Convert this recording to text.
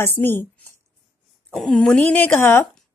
अस्मि। मुनि ने कहा।